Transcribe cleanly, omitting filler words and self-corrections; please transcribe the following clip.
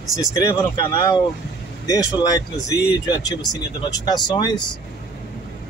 Se inscreva no canal, deixa o like nos vídeos, ativa o sininho das notificações.